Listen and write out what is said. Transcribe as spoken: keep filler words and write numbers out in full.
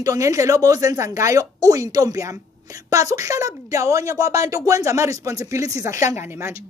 Ngendlela obozenza ngayo uyintombi yami, but ukuhlala ndawonye kwabantu kwenza ama responsibilities ahlangane manje.